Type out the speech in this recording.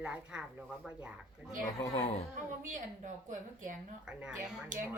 หลายคาบแล้วก็บ่อยาก แกง โอ้โห เฮาบ่มีอันดอกกล้วยมาแกงเนาะ ขนาด แกง มัน แกง